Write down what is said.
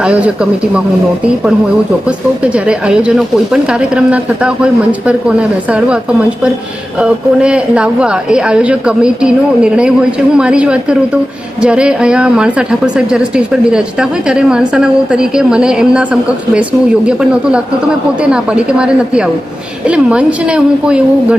આયોજક કમિટીમાં હું નહોતી, પણ હું એવું ચોક્કસ કહું કે જ્યારે આયોજનો કોઈ પણ કાર્યક્રમના થતા હોય, મંચ પર કોને બેસાડવા અથવા મંચ પર કોને લાવવા એ આયોજક કમિટીનો નિર્ણય હોય છે. હું મારી જ વાત કરું તો જ્યારે અહીંયા માણસા ઠાકોર સાહેબ જ્યારે સ્ટેજ પર બિરાજતા હોય ત્યારે માણસાના વહુ તરીકે મને એમના સમકક્ષ બેસવું યોગ્ય પણ નહોતું લાગતું, તો મેં પોતે ના પાડી કે મારે નથી આવવું. એટલે મંચને હું કોઈ એવું